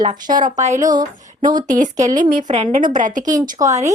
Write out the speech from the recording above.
1,00,000 రూపాయలు నువ్వు తీసుకెళ్ళి మీ ఫ్రెండ్ను బ్రతికించుకో అని.